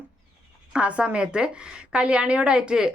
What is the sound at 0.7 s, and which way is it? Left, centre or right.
A woman's voice, right.